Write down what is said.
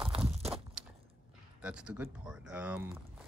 That's the good part.